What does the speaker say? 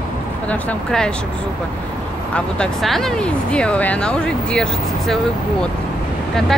Потому что там краешек зуба. А вот Оксана мне сделала, и она уже держится целый год. Контакт.